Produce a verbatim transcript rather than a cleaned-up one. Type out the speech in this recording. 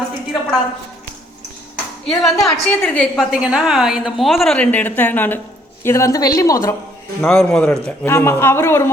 திட்டிடப்படாது. இது வந்து அட்சய திருதியைக்கு பார்த்தீங்கன்னா இந்த மோதிரம் ரெண்டு எடுத்தேன் நான். இது வந்து வெள்ளி மோதிரம். நான் ஒரு மோதிரம் எடுத்தேன். ஆமாம், அவர் ஒரு.